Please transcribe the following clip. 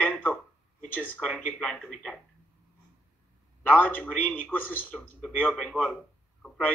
Tenth of which is currently planned to be tapped. Large marine ecosystems in the Bay of Bengal comprise